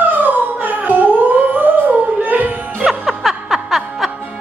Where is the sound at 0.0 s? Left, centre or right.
Right.